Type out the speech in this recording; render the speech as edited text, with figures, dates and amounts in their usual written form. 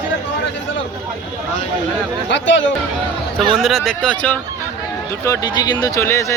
তো বন্ধুরা দেখতে পাচ্ছ দুটো ডিজি কিন্তু চলে এসেছে।